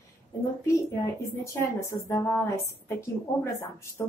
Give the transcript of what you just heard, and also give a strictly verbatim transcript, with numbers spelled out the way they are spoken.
эн эл пэ изначально создавалась таким образом, чтобы